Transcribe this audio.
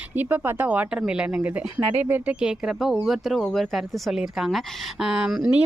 இப்போ பார்த்தா வாட்டர் மிலனுங்குது. நிறைய பேர்கிட்ட கேட்குறப்ப ஒவ்வொருத்தரும் ஒவ்வொரு கருத்து சொல்லியிருக்காங்க.